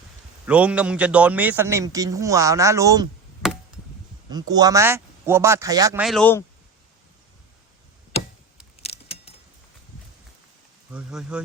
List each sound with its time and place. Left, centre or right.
0.4 s a man's voice: centre
4.3 s a man's voice: centre
8.8 s keys jangling: centre
10.9 s speech: centre